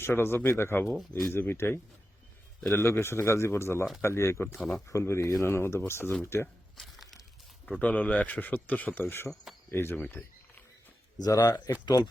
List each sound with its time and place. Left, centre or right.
0.0 s speech: left
4.5 s speech: centre
4.9 s speech: left
6.7 s a sound: centre
7.8 s speech: left
11.2 s speech: left